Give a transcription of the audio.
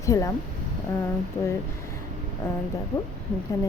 খেলাম। তো দেখো এখানে।